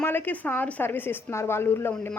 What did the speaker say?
వాళ్ళకి sir service ఇస్తున్నారు వాళ్ళ ఊర్లో ఉండి.